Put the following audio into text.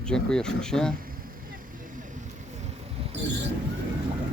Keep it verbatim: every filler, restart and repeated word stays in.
Dziękuję ślicznie.